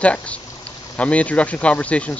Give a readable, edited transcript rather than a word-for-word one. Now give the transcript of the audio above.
Text. How many introduction conversations?